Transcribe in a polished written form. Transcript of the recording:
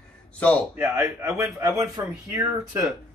So yeah, I went from here to.